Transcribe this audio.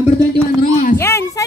Number 21, Ross. Yan, sa